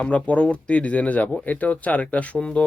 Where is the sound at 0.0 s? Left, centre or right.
Left.